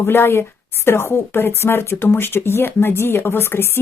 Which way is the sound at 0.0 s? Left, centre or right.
Left.